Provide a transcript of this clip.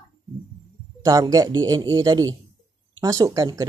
Target DNA tadi. Masukkan ke